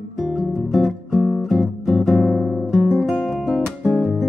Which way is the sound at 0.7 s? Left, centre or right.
Centre.